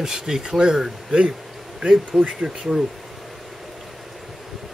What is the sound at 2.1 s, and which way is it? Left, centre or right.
Speech, centre.